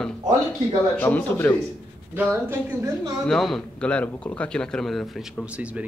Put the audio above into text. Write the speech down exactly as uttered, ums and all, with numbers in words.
Olha aqui, galera. Tá muito breu. A galera não tá entendendo nada. Não, mano. Galera, eu vou colocar aqui na câmera da frente pra vocês verem.